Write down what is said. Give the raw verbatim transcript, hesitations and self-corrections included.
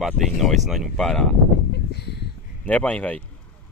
Bater em nós se nós não parar. Né, pai, velho?